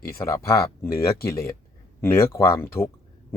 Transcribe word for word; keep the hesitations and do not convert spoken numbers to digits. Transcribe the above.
อิสรภาพเหนือกิเลส เหนือความทุกข์